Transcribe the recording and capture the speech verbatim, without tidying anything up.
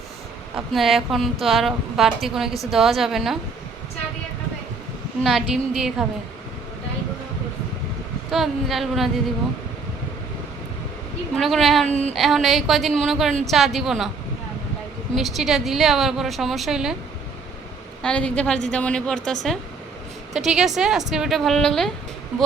আপনার এখন তো আর বাড়তি কোনো কিছু দেওয়া যাবে না। না, ডিম দিয়ে খাবে তো ডাল বোনা দিয়ে দিব। মনে করেন এখন এখন এই কয়দিন মনে করেন চা দিব না, মিষ্টিটা দিলে আবার বড় সমস্যা হইলে। আর এদিক দিয়ে ফার্জিদামণি পড়তেছে। তো ঠিক আছে, আজকের ভিডিও ভালো লাগলে।